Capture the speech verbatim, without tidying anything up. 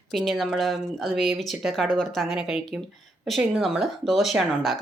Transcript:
പിന്നെ നമ്മൾ അത് വേവിച്ചിട്ട് കടുവറുത്ത് അങ്ങനെ കഴിക്കും. പക്ഷേ ഇന്ന് നമ്മൾ ദോശയാണ് ഉണ്ടാക്കുന്നത്.